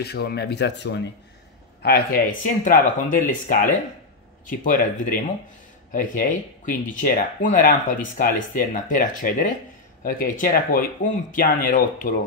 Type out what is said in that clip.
Come abitazione. Ok, si entrava con delle scale, che poi vedremo, ok? Quindi c'era una rampa di scale esterna per accedere, ok? C'era poi un pianerottolo.